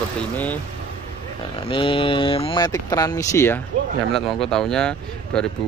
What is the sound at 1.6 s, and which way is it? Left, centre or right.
Speech, centre.